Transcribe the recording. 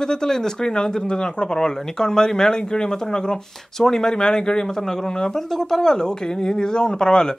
விதத்தில் இந்த ஸ்க்ரீன் நகர்ந்திருந்ததுனா கூட பரவாயில்ல. நிக்கான் மாதிரி மேலேயும் கீழே மாத்திரம் நகரும், சோனி மாதிரி மேலேயும் கீழே மாத்திரம் நகரும் அப்புறம் கூட பரவாயில்ல, ஓகே, இதுதான் ஒன்று பரவாயில்ல.